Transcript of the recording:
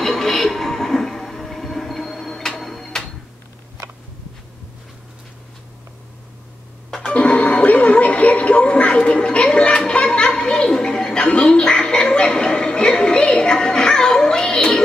When witches go riding and black cats are seen, the moon laughs and whistles, 'tis near Halloween.